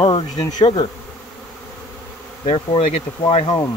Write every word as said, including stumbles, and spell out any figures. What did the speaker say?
Submerged in sugar. Therefore, they get to fly home.